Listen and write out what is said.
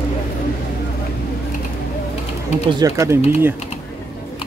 Roupas de academia.